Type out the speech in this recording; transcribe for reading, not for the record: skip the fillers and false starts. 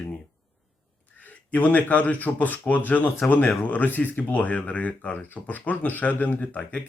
І вони кажуть, що пошкоджено, це вони, російські блогери кажуть, що пошкоджено ще один літак.